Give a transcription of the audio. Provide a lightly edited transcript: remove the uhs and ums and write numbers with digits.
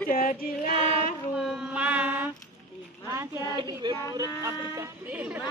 Jadilah rumah, lima jadi kamar, lima.